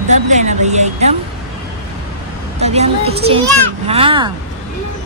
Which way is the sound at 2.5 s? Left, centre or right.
Right.